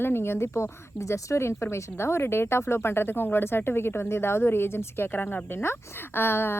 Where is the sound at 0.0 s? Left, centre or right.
Left.